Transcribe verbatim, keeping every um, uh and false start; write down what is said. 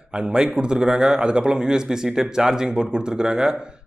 And mic கொடுத்துருக்காங்க. அதுக்கப்புறம் U S B C type charging port கொடுத்துருக்காங்க.